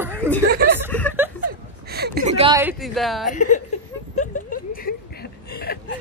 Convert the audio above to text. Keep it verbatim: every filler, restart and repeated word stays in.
Gayet ideal.